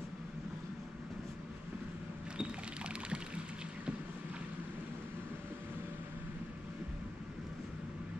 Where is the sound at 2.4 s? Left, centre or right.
Right.